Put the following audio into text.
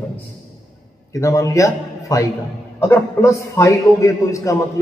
कितना मान लिया? फाई का। अगर प्लस फाई लोगे तो इसका मतलब।